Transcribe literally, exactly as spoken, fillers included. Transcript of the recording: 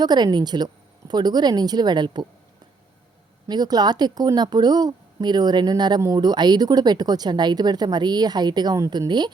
ఒక రెండు ఇంచులు పొడుగు, రెండు ఇంచులు వెడల్పు. మీకు క్లాత్ ఎక్కువ ఉన్నప్పుడు మీరు రెండున్నర, మూడు, ఐదు కూడా పెట్టుకోవచ్చండి. ఐదు పెడితే మరీ హైట్గా ఉంటుంది.